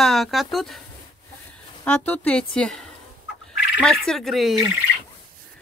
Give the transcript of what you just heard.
Так, а тут эти мастер Греи.